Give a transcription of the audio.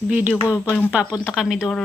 Video ko pa yung papunta kami doon.